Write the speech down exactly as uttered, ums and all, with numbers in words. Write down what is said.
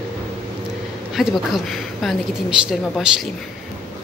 Hadi bakalım. Ben de gideyim işlerime başlayayım.